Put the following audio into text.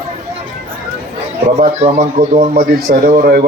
प्रभाग क्रमांक 2 मधील सर्व रहिवासी.